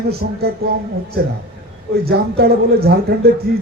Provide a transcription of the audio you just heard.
সংখ্যা কম হচ্ছে না। ওই জামতাড়া বলে ঝাড়খণ্ডে কি